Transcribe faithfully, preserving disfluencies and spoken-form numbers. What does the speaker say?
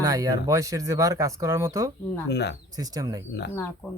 নাই, আর বয়সের যে বার কাজ করার মতো না। না। সিস্টেম নাই। না। না, কোন।